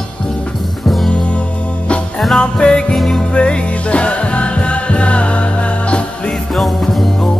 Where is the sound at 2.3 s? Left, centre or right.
Centre.